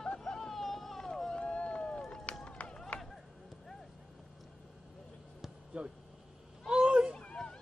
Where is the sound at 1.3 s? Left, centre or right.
Left.